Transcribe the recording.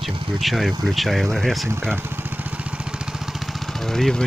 Включаю, включаю легесенько. Рівень.